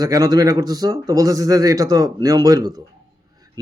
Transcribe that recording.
কেন তুমি এটা করতেছো? তো বলতেছে যে এটা তো নিয়ম বহির্ভূত।